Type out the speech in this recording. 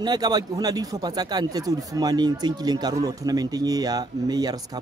Nna e ka ba ho na le dihlopha tsa ka ntle tseo di fumaneng tse nkileng karolo tournamenteng e ya Mayor's Cup?